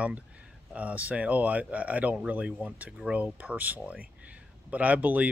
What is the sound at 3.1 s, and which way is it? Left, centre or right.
Speech, right.